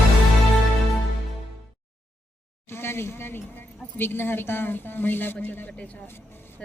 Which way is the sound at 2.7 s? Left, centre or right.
Left.